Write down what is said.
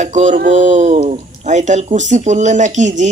করব। আয়াতুল কুরসি পড়লে নাকি।